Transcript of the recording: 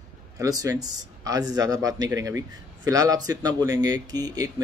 Hello students, आज ज़्यादा बात नहीं करेंगे अभी। फ़िलहाल आपसे इतना बोलेंगे कि एक।